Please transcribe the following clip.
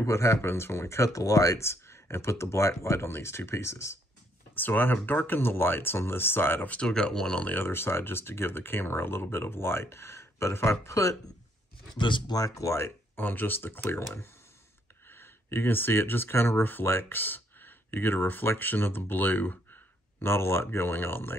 What happens when we cut the lights and put the black light on these two pieces. So I have darkened the lights on this side. I've still got one on the other side just to give the camera a little bit of light. But if I put this black light on just the clear one, you can see it just kind of reflects. You get a reflection of the blue, not a lot going on there.